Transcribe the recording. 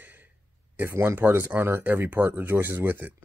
If one part is honored, every part rejoices with it.